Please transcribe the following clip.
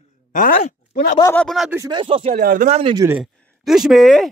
Hə? Buna baba buna düşməyə sosial yardım həminin gülü. Düşməyə?